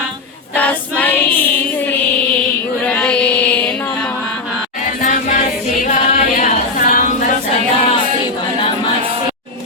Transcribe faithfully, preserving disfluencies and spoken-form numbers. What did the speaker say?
తస్మై శ్రీ గురవే నమః. నమః శివాయ సాంబ సదా శివ నమః.